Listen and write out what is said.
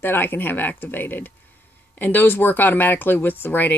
that I can have activated. And those work automatically with the right